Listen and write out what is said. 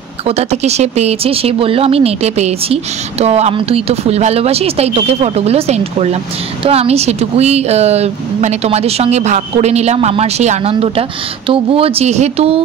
কোথা থেকে সে পেয়েছে। সে বলল আমি নেটে পেয়েছি, তো তুই তো ফুল ভালোবাসিস তাই তোকে ফটোগুলো সেন্ড করলাম। তো আমি সেটুকুই মানে তোমাদের সঙ্গে ভাগ করে নিলাম আমার সেই আনন্দটা। তবুও যেহেতু